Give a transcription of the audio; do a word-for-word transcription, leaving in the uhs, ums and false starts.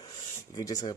You can just